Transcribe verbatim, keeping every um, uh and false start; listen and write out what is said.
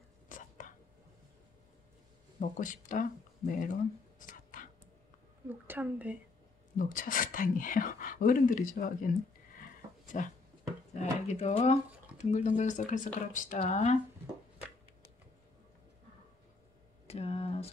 사탕. 먹고 싶다. 메론 사탕. 녹차인데. 녹차 사탕이에요. 어른들이 좋아하겠네. 자, 자, 여기도 둥글둥글 서클서클 합시다. 자.